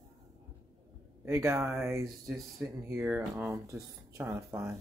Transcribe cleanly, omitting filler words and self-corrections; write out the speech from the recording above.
Hey guys, just sitting here, just trying to find